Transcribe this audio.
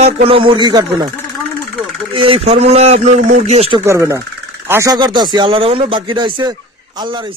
কোনো মুরগি কাটবে না। এই ফর্মুলা আপনার মুরগি স্টক করবে না আশা করতেছি আল্লাহর রহমতে। বাকিটা হইছে আল্লাহর।